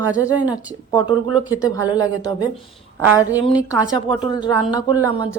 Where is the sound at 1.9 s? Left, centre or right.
Centre.